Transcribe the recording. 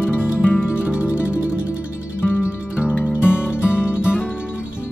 (no speech)